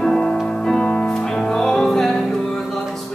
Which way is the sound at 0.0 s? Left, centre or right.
Centre.